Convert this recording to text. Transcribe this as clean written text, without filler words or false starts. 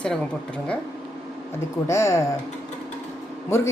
சீரகம் போட்டுருங்க. அது கூட முருங்கை.